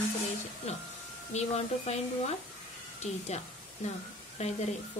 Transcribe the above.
Cancellation? No. We want to find what? Theta. Now write the